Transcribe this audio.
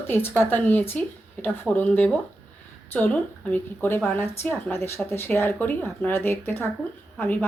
তেজপাতা নিয়েছি, এটা ফোড়ন দেব। চলুন আমি কি করে বানাচ্ছি আপনাদের সাথে শেয়ার করি, আপনারা দেখতে থাকুন। আমি।